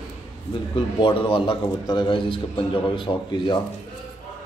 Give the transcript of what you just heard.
बिल्कुल बॉर्डर वाला कबूतर है गाइस। इसके पंजों का भी शौक कीजिए आप।